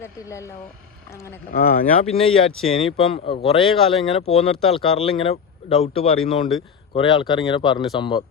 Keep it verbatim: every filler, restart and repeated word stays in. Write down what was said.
ചെയ്തിട്ടില്ലല്ലോ അങ്ങനെയൊക്കെ. ആ, ഞാൻ പിന്നെ വിചാരിച്ചു ഇനിയിപ്പം കുറേ കാലം ഇങ്ങനെ പോകുന്നിടത്ത ആൾക്കാരെല്ലാം ഇങ്ങനെ ഡൗട്ട് പറയുന്നതുകൊണ്ട് കുറേ ആൾക്കാർ ഇങ്ങനെ പറഞ്ഞു സംഭവം.